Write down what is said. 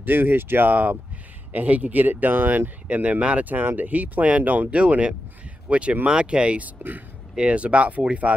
Do his job, and he can get it done in the amount of time that he planned on doing it, which in my case is about 45